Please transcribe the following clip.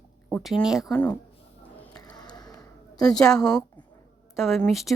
উঠিনি এখনও। তো যা হোক, তবে মিষ্টি।